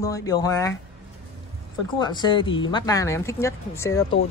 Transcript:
Thôi, điều hòa. Phân khúc hạng C thì Mazda này em thích nhất, Cerato.